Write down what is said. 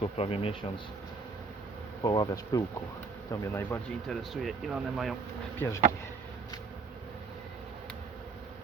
Prawie miesiąc poławiacz pyłku. To mnie najbardziej interesuje, ile one mają pierzgi.